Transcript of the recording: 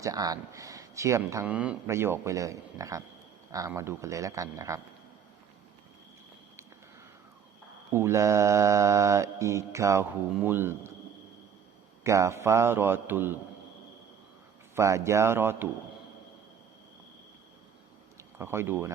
จะอ่านเชื่อมทั้งประโยคไปเลยนะครับ มาดูกันเลยแล้วกันนะครับ أولئك هم الكفرة الفجرة ค่อยๆดูนะ